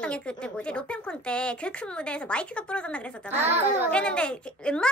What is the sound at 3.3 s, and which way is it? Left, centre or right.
Speech, centre.